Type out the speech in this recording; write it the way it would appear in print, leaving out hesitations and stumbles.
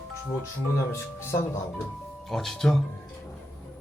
뭐 주문하면 식사도 나오고요. 아, 진짜?